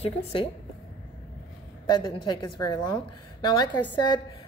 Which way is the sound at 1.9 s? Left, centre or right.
Centre.